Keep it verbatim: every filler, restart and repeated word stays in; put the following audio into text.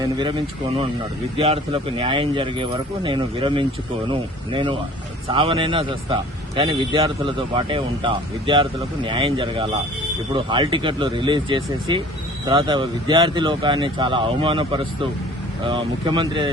నేను విరమించుకోను అన్నాడు. విద్యార్థులకు న్యాయం జరిగే వరకు నేను విరమించుకోను. నేను చావనైనా చస్తా, కానీ విద్యార్థులతో పాటే ఉంటా. విద్యార్థులకు న్యాయం జరగాల. ఇప్పుడు హాల్ టికెట్లు రిలీజ్ చేసేసి తర్వాత విద్యార్థి లోకాన్ని చాలా అవమానపరుస్తూ ఆ, ముఖ్యమంత్రి.